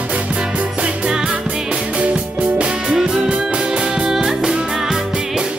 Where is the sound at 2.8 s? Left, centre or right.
Centre.